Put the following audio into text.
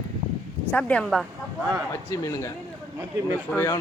சாப்பிட்டியாம்பா? மச்சி மீனுங்க, சுவையான.